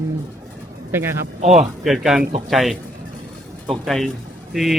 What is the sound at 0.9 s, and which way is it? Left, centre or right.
Speech, right.